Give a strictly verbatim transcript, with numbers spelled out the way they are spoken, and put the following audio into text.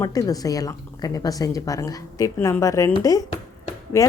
மட்டும் இதை செய்யலாம். கண்டிப்பாக செஞ்சு பாருங்கள். டிப் நம்பர் ரெண்டு.